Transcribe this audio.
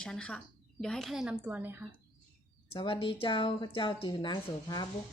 ชั้นค่ะ เดี๋ยวให้ท่านแนะนำตัวเลยค่ะ สวัสดีเจ้า ข้าเจ้าจื้อนางโสภา บุ